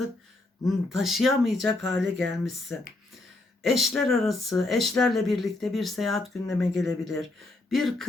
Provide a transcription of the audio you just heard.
Taşıyamayacak hale gelmişsin. Eşler arası, eşlerle birlikte bir seyahat gündeme gelebilir. Bir